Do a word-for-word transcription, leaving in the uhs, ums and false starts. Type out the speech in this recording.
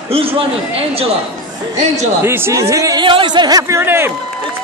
Who's running? Angela. Angela. He, he, he only said half of your name.